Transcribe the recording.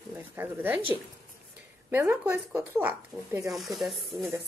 Vai ficar grudadinho. Mesma coisa com o outro lado. Vou pegar um pedacinho dessa.